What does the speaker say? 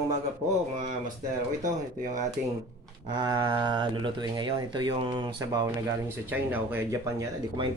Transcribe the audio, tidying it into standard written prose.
Umaga po mga master. O ito yung ating lulutuin ngayon. Ito yung sabaw na galing sa China o kaya Japan yata. Di ko maintindihan.